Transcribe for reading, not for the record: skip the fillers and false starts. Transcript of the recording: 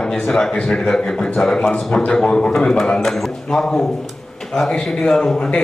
పనిచేసి రాకేష్ రెడ్డి గారు గెలిపించాలని మనస్ఫూర్తిగా కోరుకుంటూ మిమ్మల్ని అందరినీ. నాకు రాకేష్ రెడ్డి గారు అంటే.